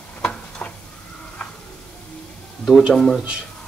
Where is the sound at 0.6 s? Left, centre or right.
Left.